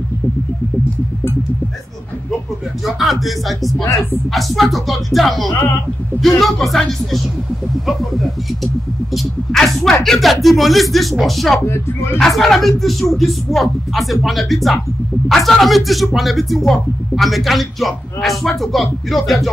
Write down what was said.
Let's go. No problem. Your hand dey inside this matter. Yes. I swear to God, the day among. You no concern this issue. No problem. I swear, if they demolish this workshop, I swear I mean teach you this work as a panel beater. I swear I mean teach you panel beating work and mechanic job. I swear to God, you don't get job.